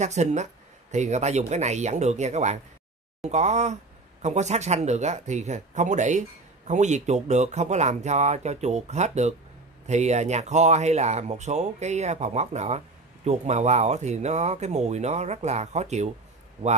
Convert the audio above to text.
Sát sinh á thì người ta dùng cái này vẫn được nha các bạn. Không có sát sanh được á thì không có để, không có diệt chuột được, không có làm cho chuột hết được. Thì nhà kho hay là một số cái phòng ốc nọ, chuột mà vào thì nó cái mùi nó rất là khó chịu. Và.